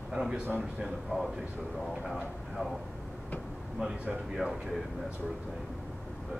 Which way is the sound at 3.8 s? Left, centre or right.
Centre.